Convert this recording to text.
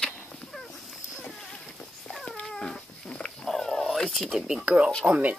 Oh, I see the big girl. Oh, man.